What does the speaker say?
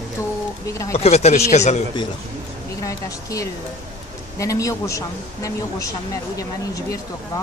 A követeléskezelő. Végrehajtást kérő. De nem jogosan, mert ugye már nincs birtokban.